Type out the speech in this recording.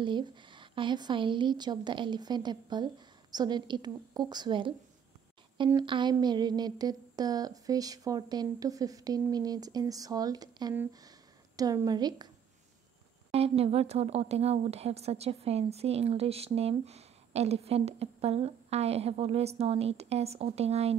Leaf. I have finely chopped the elephant apple so that it cooks well. And I marinated the fish for 10 to 15 minutes in salt and turmeric. I have never thought Outenga would have such a fancy English name, elephant apple. I have always known it as Outenga in